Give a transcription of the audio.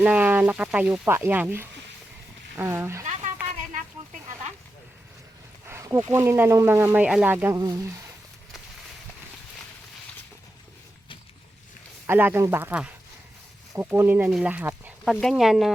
Na nakatayo pa yan. Kukunin na ng mga may alagang baka. Kukunin na nila lahat. Pag ganyan na.